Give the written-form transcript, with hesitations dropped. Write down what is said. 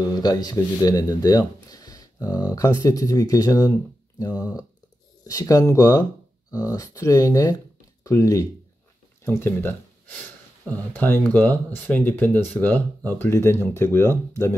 이 식을 유도해냈는데요. Constitutive equation은 시간과 strain의 분리 형태입니다. Time과 strain dependence가 분리된 형태고요. 그다음에